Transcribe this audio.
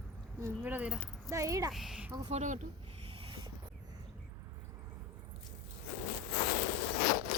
Video తీరా. ఈడ. ఒక ఫోటో కొట్టు.